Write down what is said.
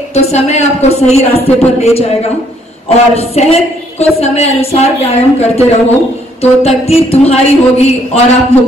तो समय आपको सही रास्ते पर ले जाएगा और सेहत को समय अनुसार व्यायाम करते रहो तो तकदीर तुम्हारी होगी और आप।